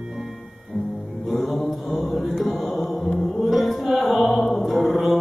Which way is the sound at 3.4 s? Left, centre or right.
Centre.